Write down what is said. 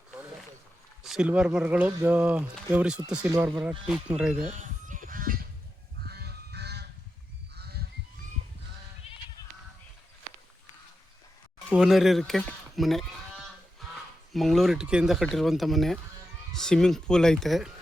Silver ಮರಗಳು, ದೇವ್ರಿಗೆ ಸುತ್ತ ಸಿಲ್ವರ್ ಮರ, ಟೀಕ್ ಮರ ಇದೆ. ಓನರ್ ಇರಕ್ಕೆ ಮನೆ, ಮಂಗಳೂರು ಇಟ್ಟಿಗೆಯಿಂದ ಕಟ್ಟಿರುವಂಥ ಮನೆ. ಸ್ವಿಮ್ಮಿಂಗ್ ಪೂಲ್ ಐತೆ.